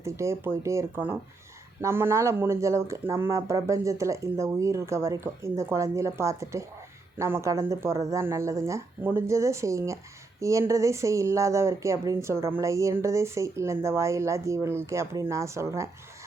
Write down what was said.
எடுத்துக்கிட்டே போயிட்டே இருக்கணும். நம்மளால் முடிஞ்ச அளவுக்கு நம்ம பிரபஞ்சத்தில் இந்த உயிர் இருக்க வரைக்கும் இந்த குழந்தையில பார்த்துட்டு நம்ம கடந்து போகிறது தான் நல்லதுங்க. முடிஞ்சதை செய்யுங்க. இயன்றதை செய் இல்லாதவர்க்கே அப்படின்னு சொல்கிறோம்ல, இயன்றதை செய் இல்லை இந்த வாயில்லா ஜீவன்களுக்கே அப்படின்னு நான் சொல்கிறேன்.